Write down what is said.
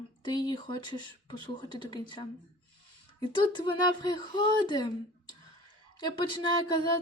Ти її хочеш послухати до кінця. І тут вона приходить. Я починаю казати.